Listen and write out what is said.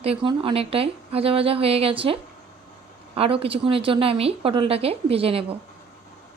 দেখুন অনেকটাই ভাজা ভাজা হয়ে গেছে। আরও কিছুক্ষণের জন্য আমি পটলটাকে ভেজে নেব।